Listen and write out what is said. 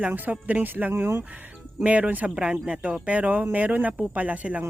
Lang, soft drinks lang yung meron sa brand na to. Pero meron na po pala silang